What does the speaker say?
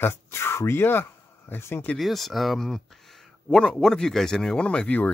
Patria, I think it is. One of you guys, anyway, one of my viewers.